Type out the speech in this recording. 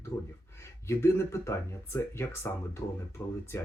Дронів. Єдине питання – це як саме дрони пролетять.